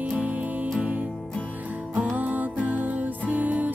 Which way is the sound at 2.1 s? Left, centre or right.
Right.